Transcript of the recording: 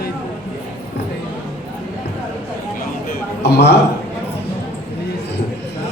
అమ్మా.